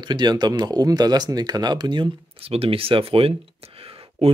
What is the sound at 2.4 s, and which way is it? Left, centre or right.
Speech, right.